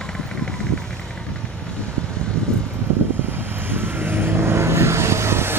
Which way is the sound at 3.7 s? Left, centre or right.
Right.